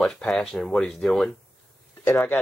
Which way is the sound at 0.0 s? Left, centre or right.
Centre.